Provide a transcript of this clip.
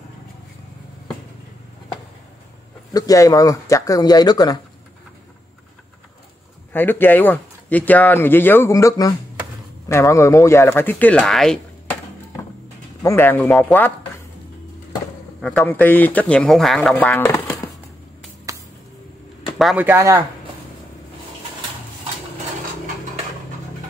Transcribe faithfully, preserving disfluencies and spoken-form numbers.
Đứt dây mọi người, chặt cái con dây đứt rồi nè. Hay đứt dây quá, dây trên rồi dây dưới cũng đứt nữa. Nè mọi người mua về là phải thiết kế lại. Bóng đèn mười một oát, công ty trách nhiệm hữu hạn Đồng Bằng, ba mươi k nha.